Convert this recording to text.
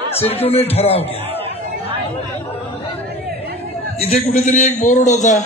सिडकोने ठराव केला. इथे कुठेतरी एक बोर्ड होता.